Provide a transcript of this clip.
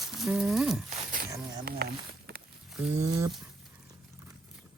งามงามงาม ปึ๊บ